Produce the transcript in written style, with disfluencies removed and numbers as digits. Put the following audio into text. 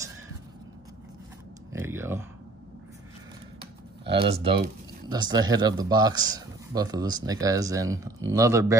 There you go. That's dope. That's the hit of the box. Both of the Snake Eyes and another bear.